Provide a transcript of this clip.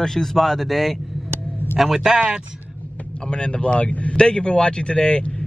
Shoot spot of the day. And with that, I'm gonna end the vlog. Thank you for watching today.